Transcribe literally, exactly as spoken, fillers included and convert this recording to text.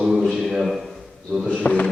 Вибачення за те, що я.